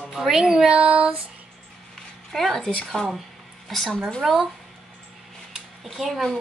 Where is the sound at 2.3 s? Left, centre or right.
Centre.